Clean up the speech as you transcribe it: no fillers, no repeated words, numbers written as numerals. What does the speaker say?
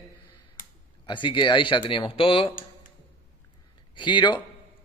Así que ahí ya teníamos todo. Giro.